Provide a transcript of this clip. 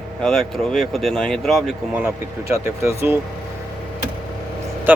Електровиходи на гідравліку, можна підключати фрезу. Та